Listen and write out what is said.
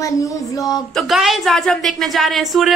New vlog. तो guys आज हम देखने जा रहे हैं सूर्य।